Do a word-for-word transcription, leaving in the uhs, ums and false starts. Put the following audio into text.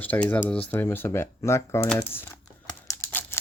Charizarda zostawimy sobie na koniec.